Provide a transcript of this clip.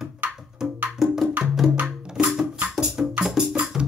(no speech)